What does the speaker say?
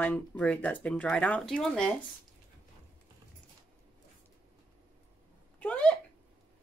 Root that's been dried out. Do you want this? Do you want it?